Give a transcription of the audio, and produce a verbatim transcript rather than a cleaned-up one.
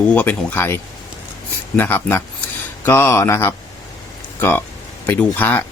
ว่าเป็นของใคร นะครับนะ ก็นะครับ ก็ไปดูพระ